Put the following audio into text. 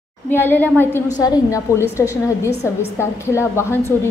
मिळालेल्या माहितीनुसार Hingna police station हद्दीत 26 तारखेला वाहन चोरी.